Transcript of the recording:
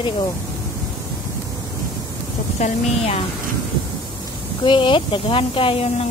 Oh. Salmia. Kuwait, daghan kayo ng.